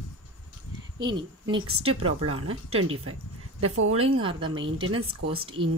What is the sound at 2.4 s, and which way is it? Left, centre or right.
Speech, right.